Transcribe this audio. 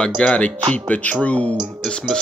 I gotta keep it true. It's Mr.